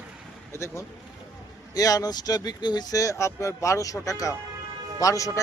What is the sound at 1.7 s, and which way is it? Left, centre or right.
A man's voice, left.